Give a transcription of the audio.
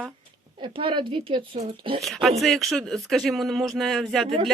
Пара 2500. А це якщо, скажімо, можна взяти для.